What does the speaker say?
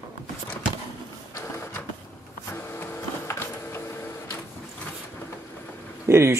Here you